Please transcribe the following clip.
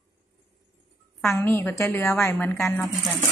ฝั่งนี้ก็จะเหลือไว้เหมือนกันเนาะเพื่อนๆ